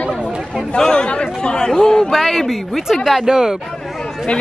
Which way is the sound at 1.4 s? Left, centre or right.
Left.